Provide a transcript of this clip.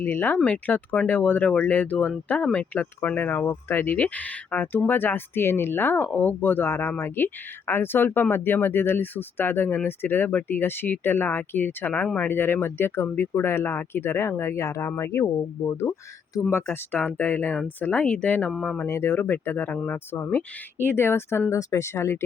ಮೆಟ್ಲು ಹತ್ಕೊಂಡೇ ಹೋದರೆ ಒಳ್ಳೆಯದು ಅಂತ ಮೆಟ್ಲು ಹತ್ಕೊಂಡೆ ನಾವು ಹೋಗ್ತಾ ಇದ್ದೀವಿ. ತುಂಬ ಜಾಸ್ತಿ ಏನಿಲ್ಲ, ಹೋಗ್ಬೋದು ಆರಾಮಾಗಿ. ಅದು ಸ್ವಲ್ಪ ಮಧ್ಯ ಮಧ್ಯದಲ್ಲಿ ಸುಸ್ತಾದಂಗೆ ಅನ್ನಿಸ್ತಿದೆ, ಬಟ್ ಈಗ ಶೀಟೆಲ್ಲ ಹಾಕಿ ಚೆನ್ನಾಗಿ ಮಾಡಿದ್ದಾರೆ. ಮಧ್ಯ ಕಂಬಿ ಕೂಡ ಎಲ್ಲ ಹಾಕಿದ್ದಾರೆ, ಹಂಗಾಗಿ ಆರಾಮಾಗಿ ಹೋಗ್ಬೋದು. ತುಂಬ ಕಷ್ಟ ಅಂತ ಎಲ್ಲ ಅನಿಸಲ್ಲ. ಇದೇ ನಮ್ಮ ಮನೆ ದೇವರು ಬೆಟ್ಟದ ರಂಗನಾಥ ಸ್ವಾಮಿ. ಈ ದೇವಸ್ಥಾನದ ಸ್ಪೆಷಾಲಿಟಿ.